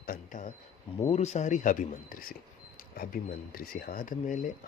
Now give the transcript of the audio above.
ಅಂತ 3 ಸಾರಿ ಅಭಿಮಂತ್ರಿಸಿ. ಅಭಿಮಂತ್ರಿಸಿ ಆದ ಮೇಲೆ.